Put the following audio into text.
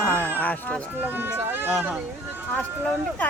హాస్టల్లో ఉండి. హాస్టల్లో ఉండి.